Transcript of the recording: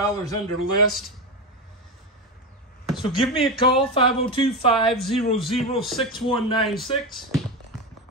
Under list. So give me a call, 502-500-6196.